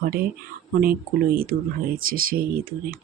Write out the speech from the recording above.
ঘরে অনেকগুলো ইঁদুর হয়েছে সেই ইঁদুরে।